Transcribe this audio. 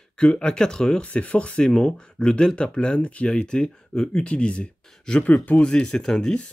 Que à 4 heures, c'est forcément le deltaplane qui a été utilisé. Je peux poser cet indice.